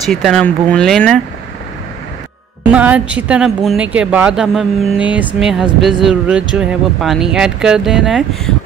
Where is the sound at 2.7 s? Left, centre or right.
Centre.